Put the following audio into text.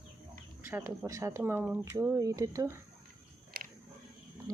Satu persatu mau muncul itu tuh.